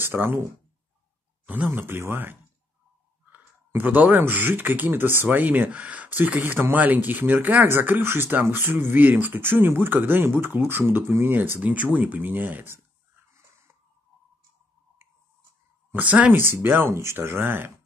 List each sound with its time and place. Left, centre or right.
0.0 s speech: right
1.4 s a sound: centre
1.7 s speech: right
15.9 s speech: centre